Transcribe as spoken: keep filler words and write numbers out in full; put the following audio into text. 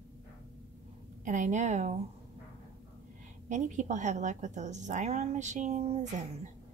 And I know many people have luck with those Xyron machines and